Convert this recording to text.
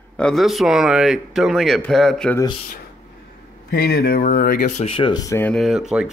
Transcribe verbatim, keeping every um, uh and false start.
Now this one, I don't think it patched. I just painted over it. I guess I should have sanded it. It's like